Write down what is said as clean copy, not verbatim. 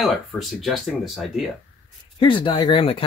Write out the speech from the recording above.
Tyler for suggesting this idea. Here's a diagram that kind